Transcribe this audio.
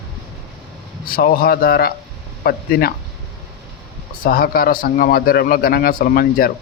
సౌహార్ద పత్తిన సహకార సంఘం ఆధ్వర్యంలో ఘనంగా సన్మానించారు.